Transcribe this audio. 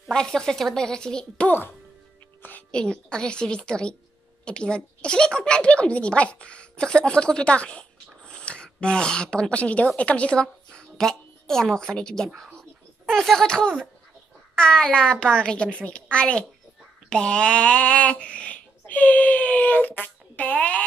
Bref, sur ce, c'est votre boy Rire TV pour une Rire TV Story épisode. Je les compte même plus, comme je vous ai dit. Bref, sur ce, on se retrouve plus tard. Ben, pour une prochaine vidéo. Et comme je dis souvent, paix et amour sur le YouTube Game. On se retrouve à la Paris Games Week. Allez, paix. Paix.